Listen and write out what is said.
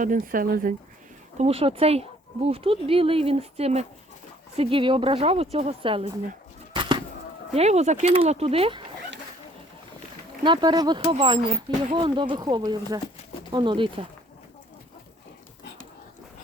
Один селезень. Тому що цей був тут білий, він з цими сидів і ображав оцього селезня. Я його закинула туди на перевиховання. І його он довиховує вже. Воно, дивіться.